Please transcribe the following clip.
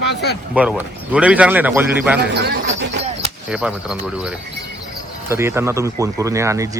बरोबर, जोडे बी चांगले ना, क्वालिटी पण आहे. हे पहा मित्रांनो, जोडी वगैरे. तर येताना तुम्ही फोन करून या आणि जी.